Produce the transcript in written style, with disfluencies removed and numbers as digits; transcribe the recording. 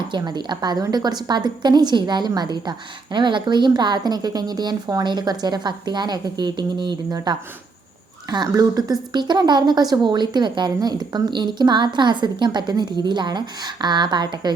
ആക്കിയാൽ മതി. അപ്പോൾ അതുകൊണ്ട് കുറച്ച് പതുക്കനെ ചെയ്താലും മതി കേട്ടോ. അങ്ങനെ വിളക്ക് വയ്യും പ്രാർത്ഥനയൊക്കെ കഴിഞ്ഞിട്ട് ഞാൻ ഫോണിൽ കുറച്ച് നേരം ഭക്തിഗാനമൊക്കെ കേട്ടിങ്ങനെ ഇരുന്നു കേട്ടോ. ബ്ലൂടൂത്ത് സ്പീക്കർ ഉണ്ടായിരുന്ന കുറച്ച് വോളിയത്തിൽ വെക്കാമായിരുന്നു. ഇതിപ്പം എനിക്ക് മാത്രം ആസ്വദിക്കാൻ പറ്റുന്ന രീതിയിലാണ് ആ പാട്ടൊക്കെ.